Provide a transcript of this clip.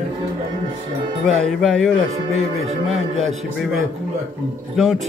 Vai, vai, ora si beve, si mangia, si beve. Non si